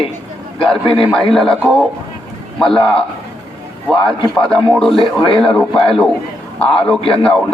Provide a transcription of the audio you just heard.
గర్భిణీ మహిళలకు మళ్ళా వారికి 13,000 రూపాయలు ఆరోగ్యంగా.